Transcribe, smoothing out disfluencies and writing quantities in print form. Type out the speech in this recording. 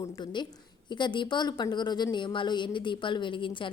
ఉంటుంది. ఇక దీపావళి పండుగ రోజు నియమాలు, ఎన్ని దీపాలు వెలిగించాలి?